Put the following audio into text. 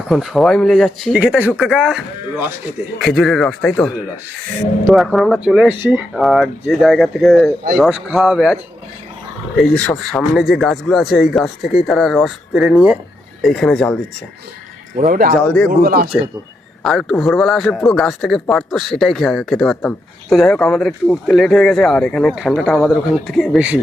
এখন সবাই মিলে যাচ্ছি কি খেতে সুখ কাকা? রস খেতে। খেজুরের রস, তাই তো? তো এখন আমরা চলে এসেছি, আর যে জায়গা থেকে রস খাওয়াবে আজ, এই যে সব সামনে যে গাছগুলো আছে এই গাছ থেকেই তারা রস পেরে নিয়ে এইখানে জাল দিচ্ছে, জাল দিয়ে গুড় করছে। আর একটু ভোরবেলা আসলে পুরো গাছ থেকে পারতো, সেটাই খেতে পারতাম। তো যাই হোক, আমাদের একটু উঠতে লেট হয়ে গেছে, আর এখানে ঠান্ডাটা আমাদের ওখান থেকে বেশি।